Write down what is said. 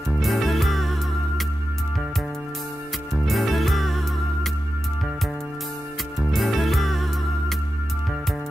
(no speech)